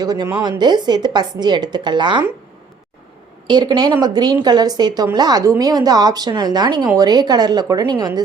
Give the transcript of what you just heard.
கொஞ்சமாக வந்து சேர்த்து பசைஞ்சு எடுத்துக்கலாம். ஏற்கனவே நம்ம க்ரீன் கலர் சேர்த்தோம்ல, அதுவுமே வந்து ஆப்ஷனல் தான். நீங்கள் ஒரே கலரில் கூட நீங்கள் வந்து